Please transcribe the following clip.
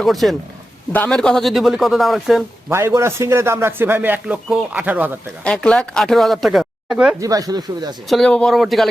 করছেন। দামের কথা যদি বলি, কত দাম রাখছেন? ভাই, এগুলো সিঙ্গেলের দাম রাখছি ভাই আমি 1,18,000 টাকা। 1,18,000 টাকা থাকবে। জি ভাই, সুযোগ সুবিধা আছে। চলে যাবো পরবর্তী।